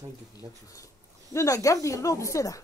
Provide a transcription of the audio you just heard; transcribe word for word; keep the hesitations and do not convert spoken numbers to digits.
너 나 겹디 로도 세다.